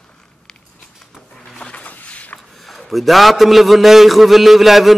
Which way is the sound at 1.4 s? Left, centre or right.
Centre.